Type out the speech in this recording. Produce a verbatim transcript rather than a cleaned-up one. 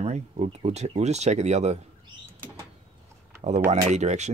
We'll, we'll, we'll just check it the other, other one eighty direction.